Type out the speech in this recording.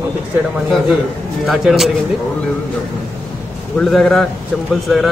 Fix చేయడం అనేది start చేయడం జరిగింది. గుళ్ళ దగ్గర, టెంపుల్స్ దగ్గర.